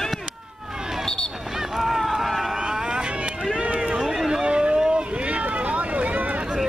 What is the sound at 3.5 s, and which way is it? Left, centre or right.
Run, right.